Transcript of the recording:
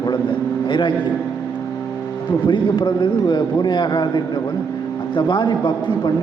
குழந்தை வைராக்கியம். அப்போ புலிக்கு பிறந்தது பூனையாகாதுன்ற போது அந்த மாதிரி பக்தி பண்ண.